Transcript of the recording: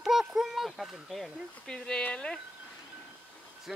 Acum. Așa printre ele. Printre ele?